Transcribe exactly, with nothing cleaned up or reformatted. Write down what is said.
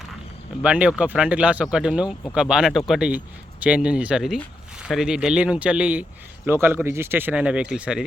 బండి ఒక front glass ఒకటి, ఒక బానట్ ఒక్కటి చేంజ్ ఉంది సార్ ఇది. సార్, ఇది ఢిల్లీ నుంచి వెళ్ళి లోకల్కు రిజిస్ట్రేషన్ అయిన వెహికల్ సార్ ఇది.